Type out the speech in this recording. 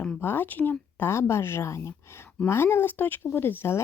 Баченням та бажанням. У мене листочки будуть зелені.